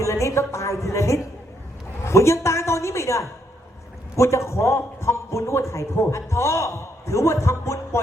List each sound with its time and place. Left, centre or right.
0.0 s a man's voice: left